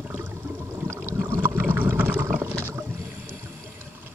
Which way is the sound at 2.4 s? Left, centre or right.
Right.